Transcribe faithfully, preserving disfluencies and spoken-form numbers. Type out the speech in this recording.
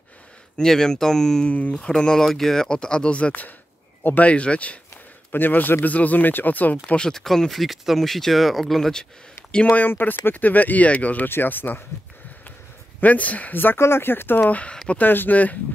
nie wiem, tą chronologię od A do Z obejrzeć, ponieważ żeby zrozumieć, o co poszedł konflikt, to musicie oglądać i moją perspektywę, i jego, rzecz jasna. Więc Zakolak, jak to potężny